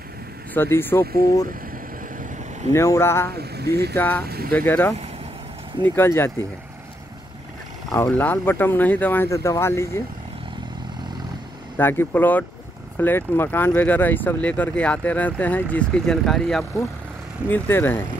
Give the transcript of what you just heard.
सदीसोपुर, नेवरा, बिहटा वगैरह निकल जाती है। और लाल बटन नहीं दबाएं तो दबा लीजिए, ताकि प्लॉट, फ्लैट, मकान वगैरह ये सब लेकर के आते रहते हैं, जिसकी जानकारी आपको मिलते रहे।